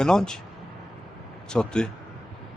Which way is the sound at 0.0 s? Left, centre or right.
Centre.